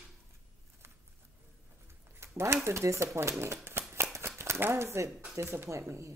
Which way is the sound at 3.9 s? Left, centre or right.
Right.